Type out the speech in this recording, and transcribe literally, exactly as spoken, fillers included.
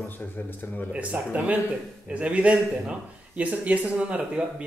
Es el estreno de la película. Exactamente, es evidente, ¿no? Y, esa, y esta es una narrativa bien.